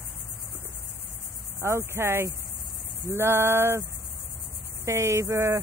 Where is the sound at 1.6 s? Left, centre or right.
Right.